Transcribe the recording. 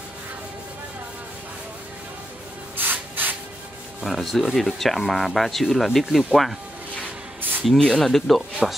Còn ở giữa thì được chạm mà ba chữ là Đức Lưu Quang, ý nghĩa là đức độ tỏa.